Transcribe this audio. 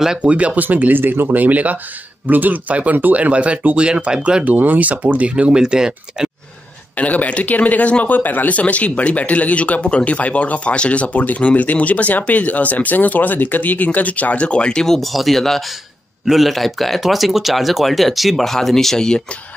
है, कोई भी आपको इसमें ग्लिच देखने को नहीं मिलेगा। Bluetooth 5.2 and wifi 2 and 5 दोनों ही सपोर्ट देखने को मिलते हैं। एंड अगर बैटरी केयर में देखा इसमें आपको 4500 mAh की बड़ी बैटरी लगी जो कि आपको 25 आवर का fast charger support देखने को मिलती है। मुझे बस यहाँ पे सैमसंग में थोड़ा सा दिक्कत ये कि इनका जो चार्जर क्वालिटी है वो बहुत ही ज़्यादा लो टाइप का है, थोड़ा सा इनको चार्जर क्वालिटी अच्छी बढ़ा देनी चाहिए।